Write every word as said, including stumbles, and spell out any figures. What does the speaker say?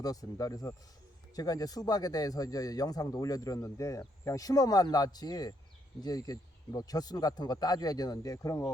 얻었습니다. 그래서 제가 이제 수박에 대해서 이제 영상도 올려드렸는데 그냥 심어만 놨지 이제 이렇게 뭐 겨순 같은 거 따줘야 되는데 그런 거.